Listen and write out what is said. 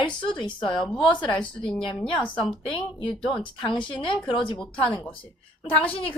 수도 있어요. 무엇을 알 수도 있냐면요. Something you don't. 당신은 그러지 못하는 것을. 그럼 당신이